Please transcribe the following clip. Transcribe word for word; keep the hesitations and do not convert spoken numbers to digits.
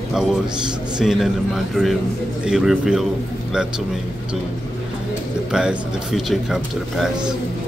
I was seeing it in my dream. He revealed that to me, to the past, the future come to the past.